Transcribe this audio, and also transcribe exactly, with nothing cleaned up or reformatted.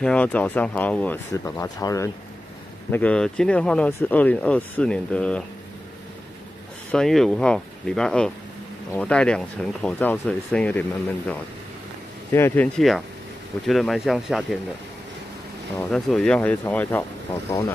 朋友早上好，我是爸爸超人。那个今天的话呢是二零二四年的三月五号，礼拜二。我戴两层口罩，所以声音有点闷闷的哦。今天的天气啊，我觉得蛮像夏天的哦，但是我一样还是穿外套，好保暖。